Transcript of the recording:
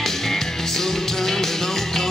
Sometime it all.